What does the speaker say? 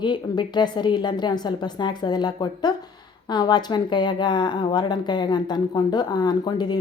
ಬಿಟ್ಟರೆ ಸರಿ, ಇಲ್ಲಾಂದರೆ ಒಂದು ಸ್ವಲ್ಪ ಸ್ನ್ಯಾಕ್ಸ್ ಅದೆಲ್ಲ ಕೊಟ್ಟು ವಾಚ್ಮ್ಯಾನ್ ಕೈಯಾಗ, ವಾರ್ಡನ್ ಕೈಯಾಗ ಅಂತ ಅಂದ್ಕೊಂಡಿದ್ದೀವಿ.